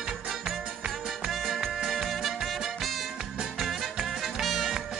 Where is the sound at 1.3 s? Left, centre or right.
Centre.